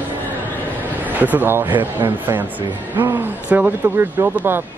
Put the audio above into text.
This is all hip and fancy. So look at the weird Build-A-Bot.